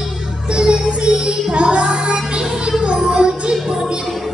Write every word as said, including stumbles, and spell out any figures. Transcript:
Tulsi Bhavani पूजिपुनि.